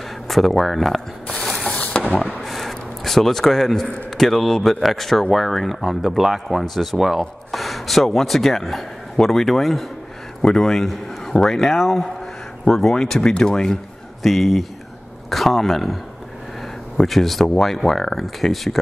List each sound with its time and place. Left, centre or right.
0.3 s speech: centre
1.4 s ratchet: centre
2.2 s a sound: centre
4.2 s speech: centre
14.2 s speech: centre